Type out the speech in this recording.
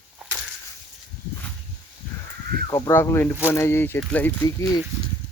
కొబ్బరాకులు ఎండిపోయినాయి, చెట్లు అవి పీకి.